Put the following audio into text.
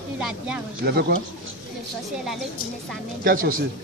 Il a bien arrangé. Il a fait quoi? Le sorcier, il allait tourner sa main. Quel sorcier?